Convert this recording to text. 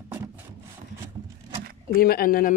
بما اننا.